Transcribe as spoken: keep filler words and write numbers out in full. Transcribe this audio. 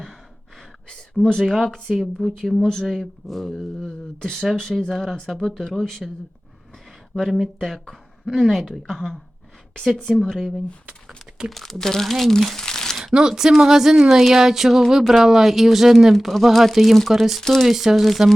Може, і акції будь, може, і, е, дешевше зараз або дорожче. Вермітек. Не найду. Ага. п'ятдесят сім гривень. Такі дорогенні. Ну, цей магазин я чого вибрала і вже не багато їм користуюся, вже.